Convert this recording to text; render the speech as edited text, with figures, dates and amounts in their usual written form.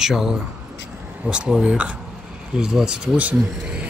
Начало в условиях плюс 28.